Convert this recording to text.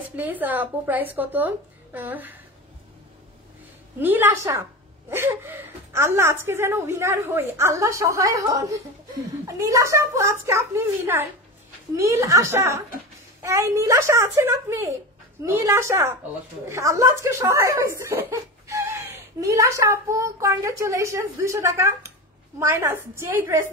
Please আপু, price কত? নীল আশা, আল্লাহ আজকে যেন উইনার হই, আল্লাহ সহায় হন। নীল আশা আপু, আজকে আপনি উইনার। নীল আশা, এই নীল আশা আছেন আপনি? নীল আশা, আল্লাহ আজকে সহায় হয়েছে। নীল আশা আপু, কংগ্রেচুলেশন, 200 টাকা মাইনাস যেই ড্রেস।